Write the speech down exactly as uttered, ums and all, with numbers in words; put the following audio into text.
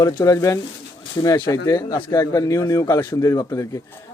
চলে আসবেন সিমায়া শাড়িতে। আজকে একবার new new collection দিয়ে দেবো আপনাদেরকে।